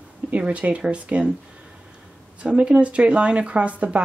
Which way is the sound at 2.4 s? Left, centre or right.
Centre.